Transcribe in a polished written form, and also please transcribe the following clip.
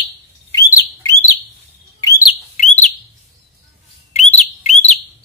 (no speech)